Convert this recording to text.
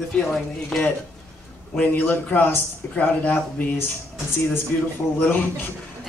The feeling that you get when you look across the crowded Applebee's and see this beautiful little